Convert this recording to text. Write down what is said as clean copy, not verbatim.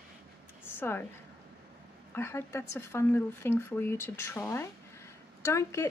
So I hope that's a fun little thing for you to try. Don't get